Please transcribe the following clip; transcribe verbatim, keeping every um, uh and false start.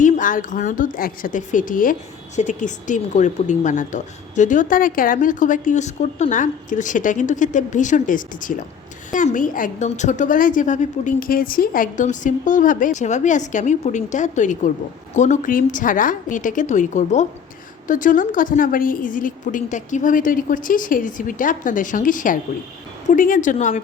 ডিম আর ঘন দুধ একসাথে ফেটিয়ে সেটাকে স্টিম করে পুডিং বানাতো। যদিও তারা ক্যারামেল খুব একটা ইউজ করতো না, কিন্তু সেটা কিন্তু খেতে ভীষণ টেস্টি ছিল। আমি একদম ছোটোবেলায় যেভাবে পুডিং খেয়েছি একদম সিম্পলভাবে, সেভাবেই আজকে আমি পুডিংটা তৈরি করব। কোনো ক্রিম ছাড়া এটাকে তৈরি করব। তো চলুন কথা না বাড়িয়ে ইজিলি পুডিংটা কীভাবে তৈরি করছি সেই রেসিপিটা আপনাদের সঙ্গে শেয়ার করি। পুডিংয়ের জন্য আমি